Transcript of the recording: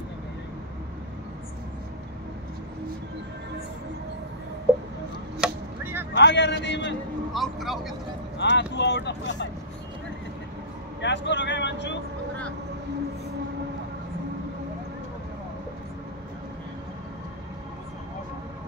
आ गया नदीम। आउट कराओगे? हाँ तू आउट। क्या स्कोर हो गया हिमांशु? 15।